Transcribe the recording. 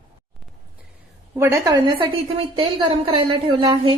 वड्या तळण्यासाठी इथे मी तेल गरम करायला ठेवलं आहे.